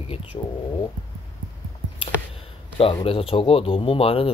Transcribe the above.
겠죠. 자, 그래서 저거 너무 많은.